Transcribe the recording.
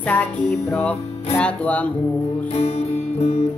Que brota do amor.